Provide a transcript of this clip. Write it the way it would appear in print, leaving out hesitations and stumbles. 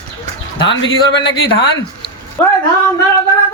ধান বিক্রি করবেন নাকি? ধান? ওই ধান, দাঁড়া দাঁড়া।